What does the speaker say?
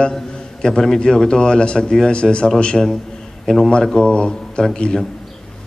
Que ha permitido que todas las actividades se desarrollen en un marco tranquilo.